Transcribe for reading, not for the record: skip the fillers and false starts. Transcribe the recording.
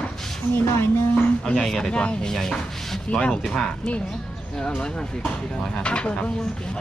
อันนี้ 100 เอาใหญ่กันเลยตัวใหญ่ๆ 165 นี่ไง เออ 150 150 ครับ เปิดเบิ่งเบิ่งสิ